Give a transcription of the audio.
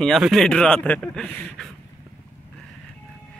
यहाँ भी नहीं डराते।